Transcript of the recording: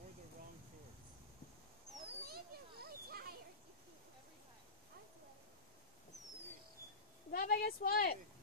Or the wrong shorts. Only if you're really tired, you can. Every time. I swear. Baba, guess what?